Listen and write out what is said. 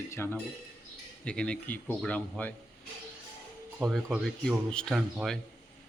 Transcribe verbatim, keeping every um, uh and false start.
জানাবো এখানে কি প্রোগ্রাম হয়, কবে কবে কি অনুষ্ঠান হয়।